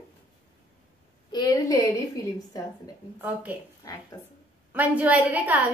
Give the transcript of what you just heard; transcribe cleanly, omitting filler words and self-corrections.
7 lady film സ്റ്റാർസിന്റെ. Okay. Actress. Manju Warrier, Kavya.